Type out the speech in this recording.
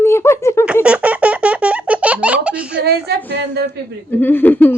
নিয়ে যাবে। ও পিঁপড়ে হয়েছে, ফ্যান ধরে পিঁপড়ে।